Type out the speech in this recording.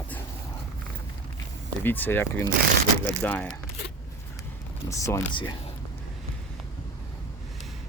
Дивіться, як він виглядає на сонці.